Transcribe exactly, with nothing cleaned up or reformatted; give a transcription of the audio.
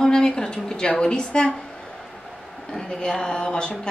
نمی‌کنه چون که جواری است دیگه. آقاشم.